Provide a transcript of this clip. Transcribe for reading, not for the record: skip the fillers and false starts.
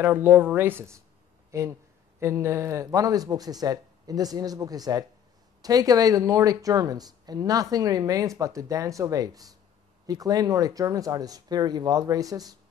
Are lower races. In one of his books he said, in his book he said, take away the Nordic Germans and nothing remains but the dance of apes. He claimed Nordic Germans are the superior evolved races.